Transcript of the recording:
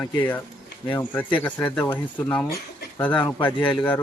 మేము ప్రత్యేక శ్రద్ధ వహిస్తున్నాము. ప్రధాన ఉపాధ్యాయులు గారు.